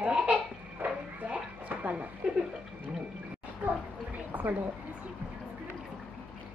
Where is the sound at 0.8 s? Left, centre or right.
Right.